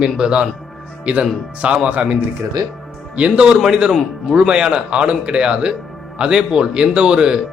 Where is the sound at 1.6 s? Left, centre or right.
Right.